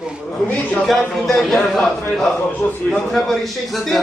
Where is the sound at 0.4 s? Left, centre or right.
Left.